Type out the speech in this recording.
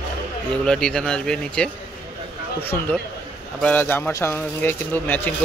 যেগুলো ডিজাইন আসবে নিচে, খুব সুন্দর। আপনারা জামার সঙ্গে কিন্তু ম্যাচিং।